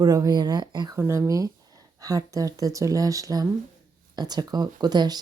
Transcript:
পুরা ভাইয়ারা, এখন আমি হাঁটতে হাঁটতে চলে আসলাম। আচ্ছা, কোথায় আসছি?